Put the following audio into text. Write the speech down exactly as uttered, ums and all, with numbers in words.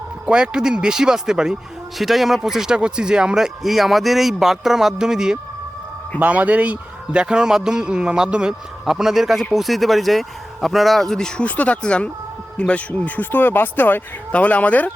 কয়েকটা দিন বেশি বাঁচতে পারি, সেটাই আমরা প্রচেষ্টা করছি যে আমরা এই আমাদের এই বার্তার মাধ্যমে দিয়ে বা আমাদের এই দেখানোর মাধ্যম মাধ্যমে আপনাদের কাছে পৌঁছে দিতে পারি যে আপনারা যদি সুস্থ থাকতে চান কিংবা সুস্থভাবে বাঁচতে হয়, তাহলে আমাদের।